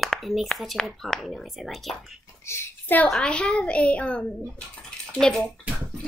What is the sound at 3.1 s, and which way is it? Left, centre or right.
A woman's voice, centre.